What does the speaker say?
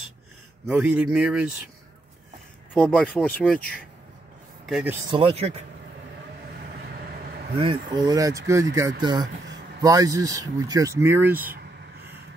No heated mirrors. 4x4 switch. Okay, I guess it's electric. All right, all of that's good. You got visors with just mirrors.